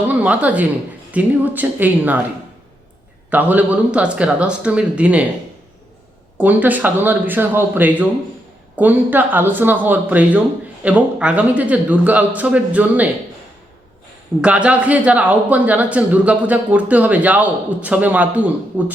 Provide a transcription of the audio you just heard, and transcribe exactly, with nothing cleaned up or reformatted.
জগন্মাতা যিনি, তিনি হচ্ছেন এই নারী। তাহলে বলুন তো, আজকে রাধাষ্টমীর দিনে কোনটা সাধনার বিষয় হওয়া প্রয়োজন, কোনটা আলোচনা হওয়ার প্রয়োজন, এবং আগামীতে যে দুর্গা উৎসবের জন্যে গাঁজা খেয়ে যারা আহ্বান জানাচ্ছেন দুর্গাপূজা করতে হবে, যাও উৎসবে মাতুন।